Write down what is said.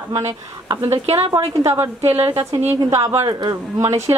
মানে আপনাদের কেনার পরে কিন্তু আবার টেলারের কাছে নিয়ে কিন্তু আবার মানে সেলাই।